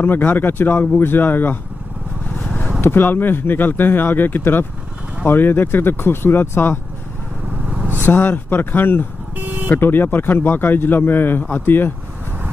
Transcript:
में घर का चिराग बुझ जाएगा। तो फिलहाल में निकलते हैं आगे की तरफ। और ये देख सकते हैं खूबसूरत सा शहर प्रखंड कटोरिया प्रखंड बांका जिला में आती है।